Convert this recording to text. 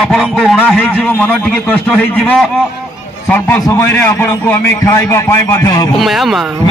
ଆପଣଙ୍କୁ ଉଣା ହେଇଯିବ, ମନ ଟିକେ କଷ୍ଟ ହେଇଯିବ। ସ୍ୱଳ୍ପ ସମୟରେ ଆପଣଙ୍କୁ ଆମେ ଖେଳାଇବା ପାଇଁ ବାଧ୍ୟ ହବୁ। Maya ma.